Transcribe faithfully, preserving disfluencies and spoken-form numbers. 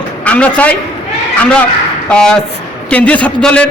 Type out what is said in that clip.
আমরা চাই আমরা আহ, কেন্দ্রীয় ছাত্রদলের।